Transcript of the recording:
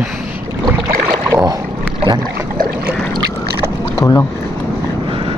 Oh, yan. Ito lang.